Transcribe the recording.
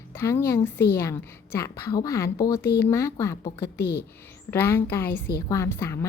ทั้งยังเสี่ยงจะเผาผลาญโปรตีนมากกว่าปกติ ร่างกายเสียความสามารถ